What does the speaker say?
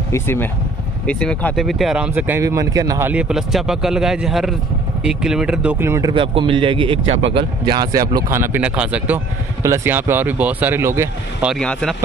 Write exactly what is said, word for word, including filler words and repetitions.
इसी में इसी में खाते पीते आराम से कहीं भी मन किया नहा लिए। प्लस चापाकल गाइस हर एक किलोमीटर दो किलोमीटर पे आपको मिल जाएगी एक चापाकल, जहाँ से आप लोग खाना पीना खा सकते हो। प्लस यहाँ पे और भी बहुत सारे लोग हैं और यहाँ से ना।